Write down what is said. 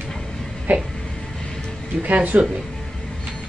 Hey, you can't shoot me.